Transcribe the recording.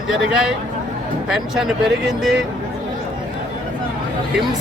జరిగాయి, పెన్షన్ పెరిగింది. హింస.